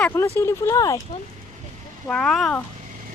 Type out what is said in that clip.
এখনো শিউলি ফুল হয়? ওয়াও।